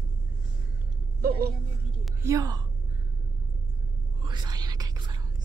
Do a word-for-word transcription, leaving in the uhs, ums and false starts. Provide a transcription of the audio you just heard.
Oh, oh. Ja. Hoe is daai ene kyk vir ons?